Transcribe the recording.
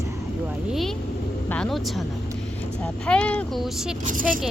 자, 요 아이 15,000원. 자, 8, 9, 10 3개.